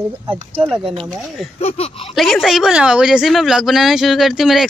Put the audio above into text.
अच्छा लगा ना मैं। लेकिन सही बोलना बाबू, जैसे मैं व्लॉग बनाना शुरू करती हूँ, मेरा।